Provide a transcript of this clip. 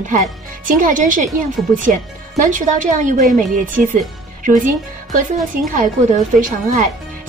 叹秦凯真是艳福不浅，能娶到这样一位美丽的妻子。如今，何姿和秦凯过得非常恩爱。